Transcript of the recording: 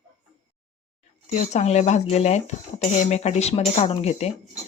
तीळ चांगले भाजलेले आहेत. आता हे मी एका डिशमध्ये काढून घेते.